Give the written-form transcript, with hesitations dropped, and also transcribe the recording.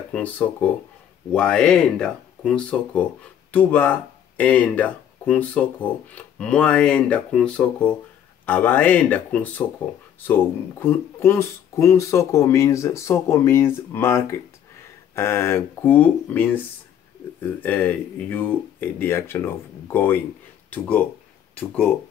Ku nsoko, waenda ku nsoko, tubaenda ku nsoko, mwaenda ku nsoko, abaenda ku nsoko. So ku nsoko means, soko means market. Ku means you, the action of going, to go, to go.